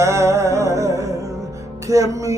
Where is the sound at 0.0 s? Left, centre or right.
Right.